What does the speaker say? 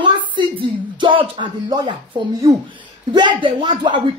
wan see the judge and the lawyer from you. Where they want do, I will.